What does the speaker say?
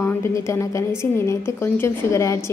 బాగుంటుంది తనకనేసి నేనైతే కొంచెం షుగర్ యాడ్.